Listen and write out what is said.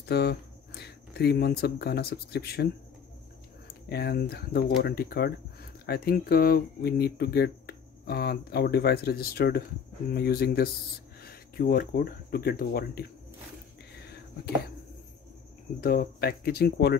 The 3 months of Gaana subscription and the warranty card. I think we need to get our device registered using this QR code to get the warranty. Okay, the packaging quality.